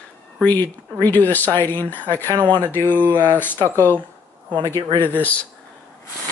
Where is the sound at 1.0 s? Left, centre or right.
Left.